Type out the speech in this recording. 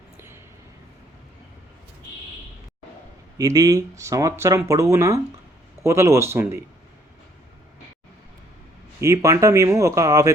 ఇది సంవత్సరం పొడవునా కోతలు వస్తుంది. ఈ పంట మేము ఒక హాఫ్.